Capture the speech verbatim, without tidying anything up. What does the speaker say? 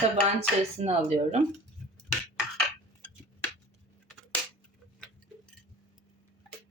Tabağın içerisine alıyorum.